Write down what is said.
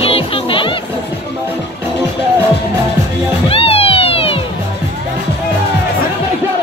Gonna come back?